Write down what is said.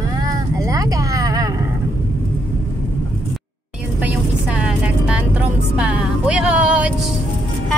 Alaga! Ayun pa yung isa, nagtantrums pa. Kuya Oj!